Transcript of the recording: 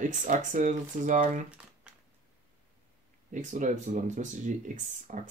X-Achse sozusagen. X oder Y, das müsste die X-Achse.